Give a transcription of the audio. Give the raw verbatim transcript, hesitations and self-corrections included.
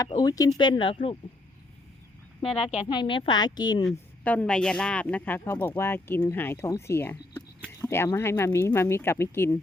อุ้ยกินเป็นเหรอลูก แม่รักอยากให้แม่ฟ้ากินต้นใบยะลาบนะคะ เขาบอกว่ากินหายท้องเสีย แต่เอามาให้มามีมามีกลับไม่กิน